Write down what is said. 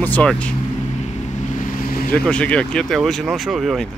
Sorte. O dia que eu cheguei aqui até hoje não choveu ainda.